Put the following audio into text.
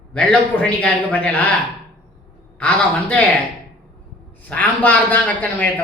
வெள்ளை பூசணிக்காய் இருக்குது பார்த்தீங்களா, அதை வந்து சாம்பார் தான் வைக்கணுமே.